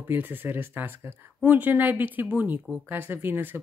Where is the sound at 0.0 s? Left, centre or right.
Right.